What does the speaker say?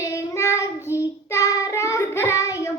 Na gitara grają.